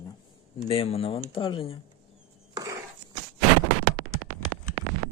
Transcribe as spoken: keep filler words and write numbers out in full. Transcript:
Даємо навантаження.